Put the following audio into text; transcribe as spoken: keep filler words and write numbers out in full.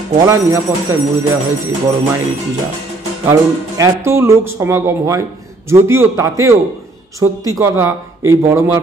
কড়া নিরাপত্তায় মুড়ে দেওয়া হয়েছে বড় মায়ের এই পূজা, কারণ এত লোক সমাগম হয়। যদিও তাতেও সত্যি কথা এই বড় মার।